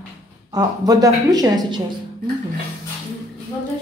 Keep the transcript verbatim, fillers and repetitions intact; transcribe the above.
А вода включена сейчас? Вода.